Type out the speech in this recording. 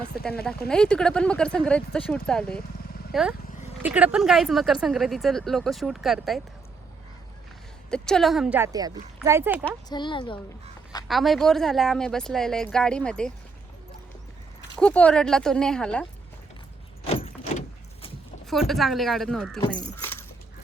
मस्त त्यांना दाखवून. नाही, तिकडं पण मकर संक्रांतीचं शूट चालू आहे. हं? तिकडं पण गाईज मकर संक्रांतीचं लोक शूट करतायत. तर चलो, हम जाते अभी. जायचंय का? चल ना, जाऊ. आम्ही बोर झाला. आम्ही बसलेला आहे गाडीमध्ये. खूप ओरडला तो नेहाला. फोटो चांगले काढत नव्हती म्हणे.